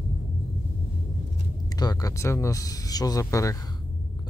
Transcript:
Так, а це в нас що за?